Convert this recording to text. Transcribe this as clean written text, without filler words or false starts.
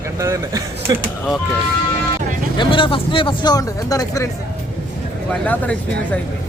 കണ്ടത് തന്നെ. Okay. Empuraan first day first show ഉണ്ട്, എന്താണ് എക്സ്പീരിയൻസ്? വല്ലാത്തൊരു എക്സ്പീരിയൻസ് ആയി.